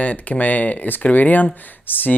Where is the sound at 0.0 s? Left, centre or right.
Left.